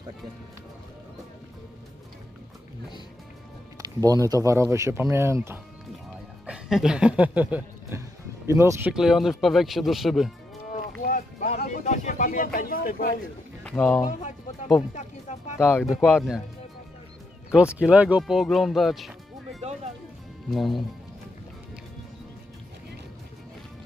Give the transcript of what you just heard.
Takie. Bony towarowe się pamięta. I nos przyklejony w peweksie do szyby. Bardziej to się pamięta niż te bony. No. Tak, dokładnie. Klocki Lego pooglądać. No.